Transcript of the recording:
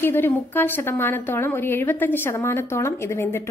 ഇതൊരു 0.75%, ഒരു 75% ഇത് വെന്തിട്ടുണ്ട്.